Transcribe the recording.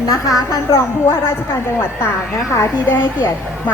นะคะท่านรองผู้ว่าราชการจังหวัดตากนะคะ ที่ได้ให้เกียรติมา